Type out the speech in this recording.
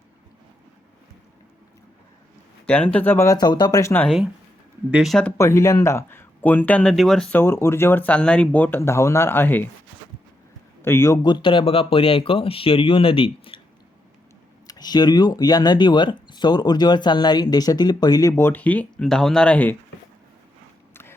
त्यानंतरचा बघा चौथा प्रश्न आहे, देशात पहिल्यांदा कोणत्या नदीवर सौर ऊर्जेवर चालणारी बोट धावणार आहे? तर योग्य उत्तर आहे बघा पर्याय क, शरयू नदी. शरयू या नदीवर सौर ऊर्जेवर चालणारी देशातील पहिली बोट ही धावणार आहे.